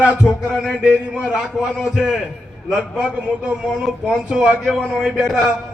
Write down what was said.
છોકરાને ડેરીમાં રાખવાનો છે. લગભગ હું તો મોનું 500 આગેવાનો અહીં બેઠા.